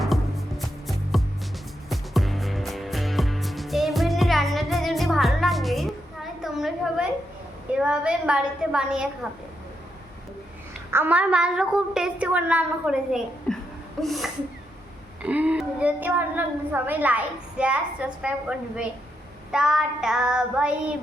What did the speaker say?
এই ভেন্ডি রান্নাটা যদি ভালো লাগে তাহলে তোমরা সবাই এভাবে বাড়িতে বানিয়ে খাবে। আমার মা খুব টেস্টি করে রান্না করেছে। যদি ভালো লাগে সবাই like, share, subscribe করবে। Tata, bye.